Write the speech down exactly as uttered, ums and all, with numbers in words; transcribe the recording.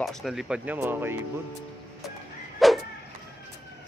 Lakas ng lipad niya mga kaibon.